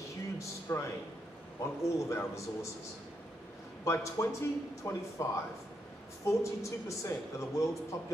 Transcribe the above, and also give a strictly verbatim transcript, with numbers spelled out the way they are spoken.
Huge strain on all of our resources. By twenty twenty-five, forty-two percent of the world's population.